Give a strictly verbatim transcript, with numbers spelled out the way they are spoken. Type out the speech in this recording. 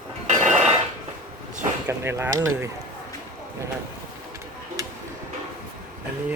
ชิมกันในร้านเลย นะครับ อันนี้